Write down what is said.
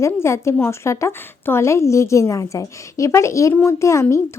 যাতে মশলাটা তলায় লেগে না যায়। এবার এর মধ্যে আমি